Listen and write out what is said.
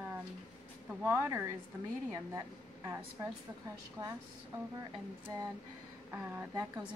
The water is the medium that spreads the crushed glass over, and then that goes